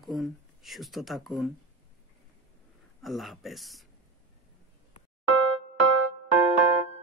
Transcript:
সুস্থ থাকুন। আল্লাহ হাফেজ।